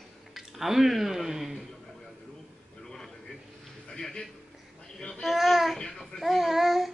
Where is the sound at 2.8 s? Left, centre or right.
Centre.